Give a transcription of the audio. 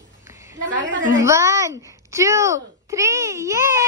1 2 3 ये।